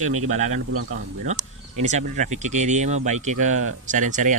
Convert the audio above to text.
එක මේකේ බලා ගන්න පුළුවන්කම හම්බ වෙනවා. ඒ නිසා අපිට ට්‍රැෆික් එකේදීම බයික් එක සැරෙන් සැරේ.